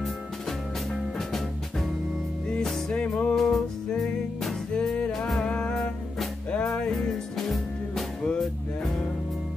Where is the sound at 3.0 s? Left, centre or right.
Centre.